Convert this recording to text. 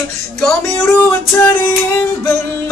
ก็ไม่รู้ว่าเธอได้ยินบ้าง